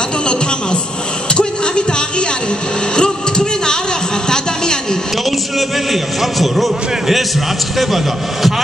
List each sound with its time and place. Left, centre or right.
1.3 s music: left
3.0 s vehicle: left
6.4 s a man's voice: centre